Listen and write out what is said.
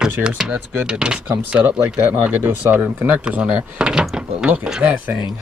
Here, so that's good that this comes set up like that, and all I gotta do is solder them connectors on there. But look at that thing.